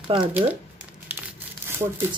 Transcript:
അപ്പം അത് പൊട്ടിച്ച്.